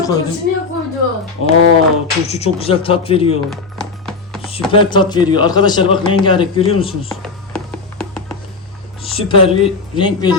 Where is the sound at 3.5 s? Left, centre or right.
Centre.